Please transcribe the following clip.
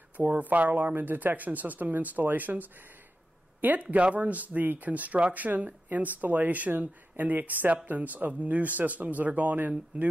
for fire alarm and detection system installations. It governs the construction, installation, and the acceptance of new systems that are gone in, new